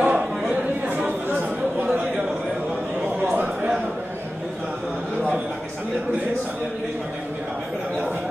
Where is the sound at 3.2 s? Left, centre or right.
Right.